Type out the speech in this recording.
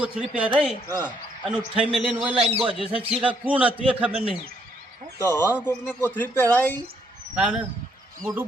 કોથળી પહેરાઈ અને ઉઠાઈ મેલીને ઓય લાઈન બોજ્યો છે. શીખા કોણ હતું એ ખબર નહીં. તો હવે કોકને કોથળી પહેરાઈ. કારણ મોઢું.